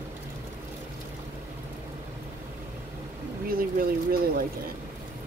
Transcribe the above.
Really, really, really liking it.